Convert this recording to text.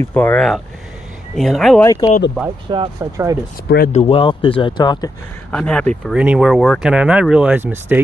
Far out. And I like all the bike shops. I try to spread the wealth as I talk to. I'm happy for anywhere working, and I realize mistakes.